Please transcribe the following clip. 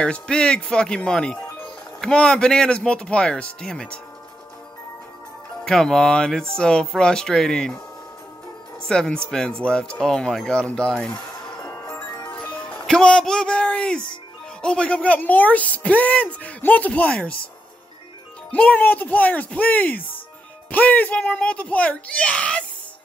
Big fucking money. Come on, bananas multipliers. Damn it. Come on, it's so frustrating. 7 spins left. Oh my god, I'm dying. Come on, blueberries! Oh my god, we got more spins! Multipliers! More multipliers, please! Please, one more multiplier! Yes!